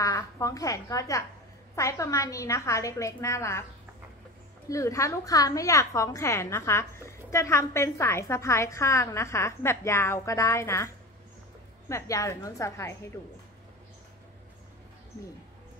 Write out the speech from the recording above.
คล้องแขนก็จะไซส์ประมาณนี้นะคะ เล็กๆน่ารัก หรือถ้าลูกค้าไม่อยากคล้องแขนนะคะ จะทำเป็นสายสะพายข้างนะคะ แบบยาวก็ได้นะ แบบยาวเดี๋ยวนุ่นสะพายให้ดู นี่